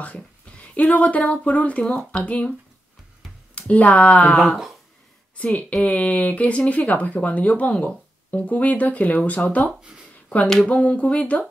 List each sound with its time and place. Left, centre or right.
0.0 s speech: left
3.5 s speech: left
5.4 s speech: left
10.7 s speech: left